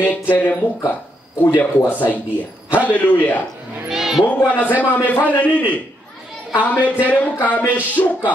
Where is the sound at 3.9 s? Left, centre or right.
Centre.